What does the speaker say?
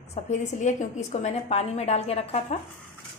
सफ़ेद इसलिए क्योंकि इसको मैंने पानी में डाल के रखा था।